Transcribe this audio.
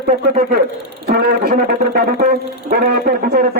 পক্ষ থেকে জুলাইয়ের ঘোষণাপত্রের দাবিতে গণহত্যার বিচারে।